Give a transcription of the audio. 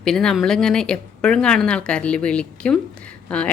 പിന്നെ നമ്മളിങ്ങനെ എപ്പോഴും കാണുന്ന ആൾക്കാരിൽ വിളിക്കും.